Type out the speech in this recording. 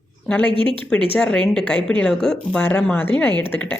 நல்லா இறுக்கி பிடிச்சா 2 கைப்பிடி அளவுக்கு வர மாதிரி நான் எடுத்துக்கிட்டேன்.